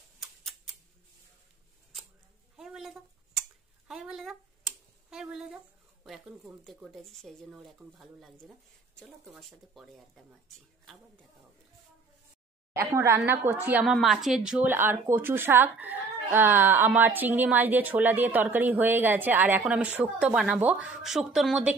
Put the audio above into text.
High বলে দাও, high বলে দাও, হাই বলে দাও। ও এখন ঘুম থেকে উঠেছে, সেই জন্য ওর এখন ভালো লাগছে না। চলো তোমার সাথে পরে আড্ডা মারছি, আবার দেখা হবে। এখন রান্না করছি আমার মাছের ঝোল আর কচু শাক। আমার চিংড়ি মাছ দিয়ে ছোলা দিয়ে তরকারি হয়ে গেছে। আর এখন আমি শুক্তো বানাবো। শুক্তোর মধ্যে